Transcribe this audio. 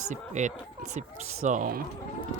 11 12.